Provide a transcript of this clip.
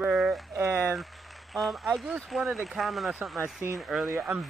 And I just wanted to comment on something I seen earlier. I'm